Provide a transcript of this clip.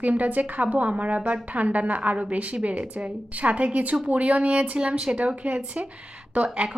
ক্রিমটা যে খাবো আমার আবার ঠান্ডা না আরও বেশি বেড়ে যায়। সাথে কিছু পুরিও নিয়েছিলাম, সেটাও খেয়েছি। তো এখন।